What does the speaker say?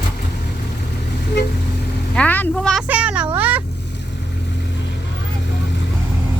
อันผู้ว่าแซวเหรอเออ